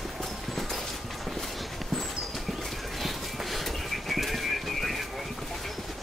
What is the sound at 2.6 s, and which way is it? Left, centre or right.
Bird, centre.